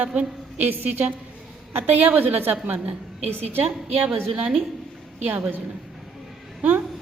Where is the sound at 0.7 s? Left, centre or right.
Right.